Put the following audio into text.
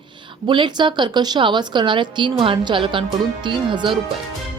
बुलेटचा कर्कश आवाज करणाऱ्या तीन वाहन चालकांकडून 3000 रुपये.